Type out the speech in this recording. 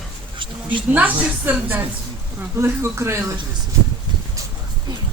Від наших сердець легкокрилих.